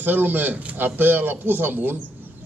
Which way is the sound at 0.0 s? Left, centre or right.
Right.